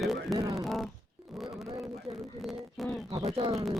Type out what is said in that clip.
నేనా? ఆ పచ్చ.